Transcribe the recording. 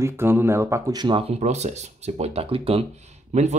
Clicando nela para continuar com o processo. Você pode estar clicando. Mas